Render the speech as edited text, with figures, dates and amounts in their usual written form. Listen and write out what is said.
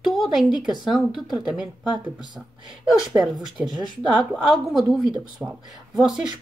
Toda a indicação de tratamento para a depressão. Eu espero vos ter ajudado. Alguma dúvida, pessoal, vocês